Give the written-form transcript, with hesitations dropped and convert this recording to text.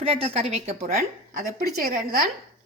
பிரட்டல் கறி வைக்க போகிறேன். அதை எப்படி செய்கிறேன்னு தான்.